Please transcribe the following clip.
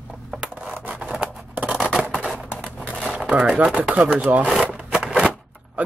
Alright, got the covers off.